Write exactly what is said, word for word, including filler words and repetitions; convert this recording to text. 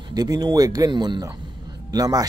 Depi nou wè grenn moun nan, lan mache.